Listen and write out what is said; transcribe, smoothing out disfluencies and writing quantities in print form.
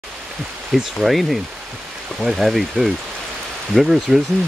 It's raining, quite heavy too. River's risen.